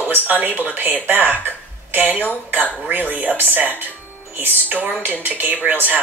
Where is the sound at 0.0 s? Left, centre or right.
Right.